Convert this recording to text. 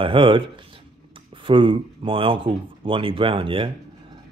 I heard through my uncle Ronnie Brown, yeah.